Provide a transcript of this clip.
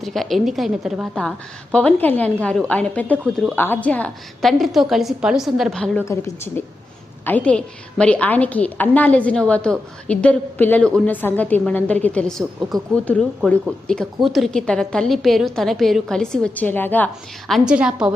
ఎన్నికైన తర్వాత పవన్ కళ్యాణ్ గారు ఆయన పెద్ద కూతురు ఆద్య తండ్రితో కలిసి పలు సందర్భాలలో కనిపించింది. అయితే మరి ఆయనకి అన్నా లెజినోవాతో ఇద్దరు పిల్లలు ఉన్న సంగతి మనందరికీ తెలుసు. ఒక కూతురు, కొడుకు. ఇక కూతురికి తన తల్లి పేరు తన పేరు కలిసి వచ్చేలాగా అంజనా పవన్.